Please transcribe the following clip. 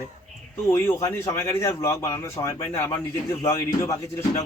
তো ওই ওখানেই সময় কাটিয়েছি, আর ব্লগ বানানোর সময় পাই না। আমার নিজের যে ব্লগ এডিটও বাকি ছিল সেটাও।